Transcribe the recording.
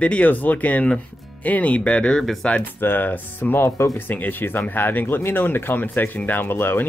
Video's looking any better besides the small focusing issues I'm having, let me know in the comment section down below.